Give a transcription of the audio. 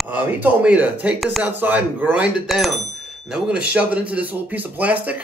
He told me to take this outside and grind it down. And then we're going to shove it into this little piece of plastic.